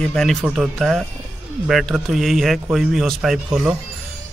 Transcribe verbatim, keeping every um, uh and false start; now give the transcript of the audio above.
ये बेनिफिट होता है। बेटर तो यही है, कोई भी होस पाइप खोलो।